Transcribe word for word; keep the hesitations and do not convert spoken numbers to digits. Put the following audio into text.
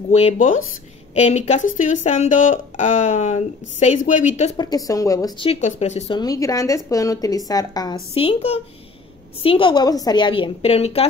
Huevos. En mi caso estoy usando uh, seis huevitos porque son huevos chicos, pero si son muy grandes pueden utilizar a uh, cinco. Cinco huevos estaría bien, pero en mi caso